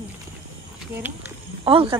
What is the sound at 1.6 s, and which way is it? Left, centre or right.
Speech, centre.